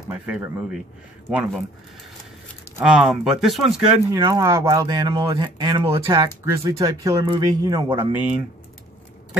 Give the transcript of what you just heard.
My favorite movie. One of them. But this one's good, you know, wild animal attack, grizzly type killer movie. You know what I mean.